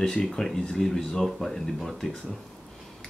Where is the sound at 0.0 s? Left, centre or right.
Centre.